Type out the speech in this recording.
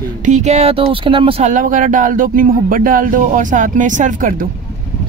ठीक है, तो उसके अंदर मसाला वगैरह डाल दो, अपनी मोहब्बत डाल दो और साथ में सर्व कर दो।